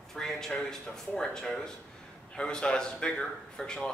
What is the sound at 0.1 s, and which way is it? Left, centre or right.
Speech, centre.